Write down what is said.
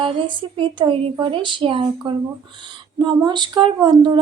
Recipe তৈরি করে share করব। নমস্কার বন্ধুরা।